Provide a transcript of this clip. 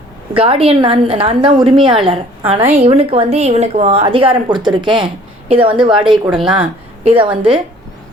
Guardian நான் தான் உரிமையாளர், ஆனால் இவனுக்கு அதிகாரம் கொடுத்துருக்கேன், இதை வந்து வாடகை கொடுலாம், இதை வந்து.